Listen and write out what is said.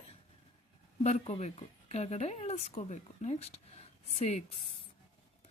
ಬರ್ಕೋಬೇಕು, ಕೆಳಗಡೆ ಇಳಿಸ್ಕೋಬೇಕು. Next 6.